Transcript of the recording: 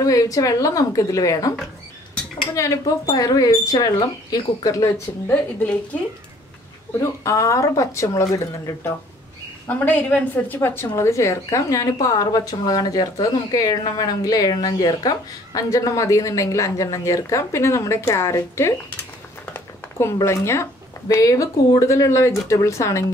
വേവിച്ച വെള്ളം നമുക്കിതിൽ വേണം. അപ്പോൾ ഞാനിപ്പോൾ പയർ വേവിച്ച വെള്ളം ഈ കുക്കറിൽ വെച്ചിട്ടുണ്ട്. ഇതിലേക്ക് ഒരു 6 പച്ചമുളക് ഇടുന്നുണ്ട് കേട്ടോ. നമ്മുടെ എരിവനുസരിച്ച് പച്ചമുളക് ചേർക്കാം. ഞാനിപ്പോൾ 6 പച്ചമുളകാണ് ചേർത്തത്. നമുക്ക് 7 എണ്ണം വേണമെങ്കിൽ 7 എണ്ണം ചേർക്കാം, 5 എണ്ണം മതിയെന്നുണ്ടെങ്കിൽ 5 എണ്ണം ചേർക്കാം. പിന്നെ നമ്മുടെ ക്യാരറ്റ്, കുമ്പളങ്ങ, വേവ് കൂടുതലുള്ള വെജിറ്റബിൾസ് ആണെങ്കിൽ